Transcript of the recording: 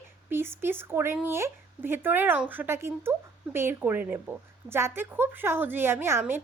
Piece piece করে নিয়ে ভেতরের অংশটা কিন্তু বের করে নেব, যাতে খুব সহজেই আমি আমের।